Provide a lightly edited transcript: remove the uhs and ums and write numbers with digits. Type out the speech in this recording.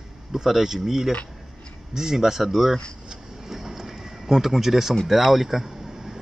Do faróis de milha, desembaçador, conta com direção hidráulica.